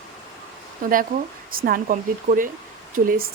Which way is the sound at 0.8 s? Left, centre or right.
Right.